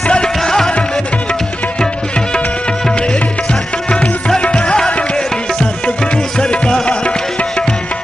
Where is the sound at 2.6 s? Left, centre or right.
Left.